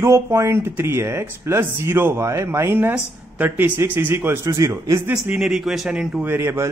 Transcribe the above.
0.3x plus 0y minus 36 is equals to 0. Is this linear equation in two variable?